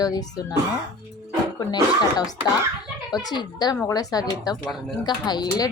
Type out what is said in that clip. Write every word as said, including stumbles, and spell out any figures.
తీస్తున్నాను. ఇప్పుడు నెక్స్ట్ అటు వస్తా, వచ్చి ఇద్దరం ఒకటేసారి తీద్దాం. ఇంకా హైలైట్.